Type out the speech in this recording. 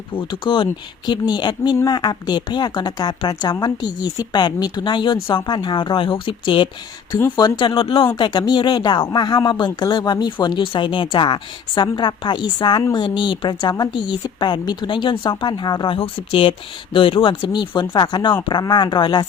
ผู้ทุกคน คลิปนี้แอดมินมาอัปเดตพยากรณ์อากาศประจำวันที่ 28 มิถุนายน 2567 ถึงฝนจะลดลงแต่ก็มีเรดาร์ออกมาเฮามาเบิ่งกันเลยว่ามีฝนอยู่ไสแน่จ้าสำหรับภาคอีสานมื้อนี้ประจำวันที่ 28 มิถุนายน 2567 โดยรวมจะมีฝนฟ้าคะนองประมาณร้อยละ